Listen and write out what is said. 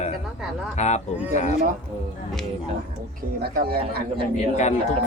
กันเนาะค่ะเนาะ ครับผม แค่นี้เนาะ โอเคครับ โอเคนะครับ ก็ไม่มี เห็นกันทุก